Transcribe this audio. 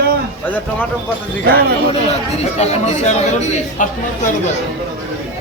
বাজার টমেটো কত জিগা? 30 টাকা, 30 টাকা, 30।